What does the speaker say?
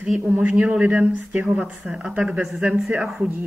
Umožnilo lidem stěhovat se, a tak bezzemci a chudí.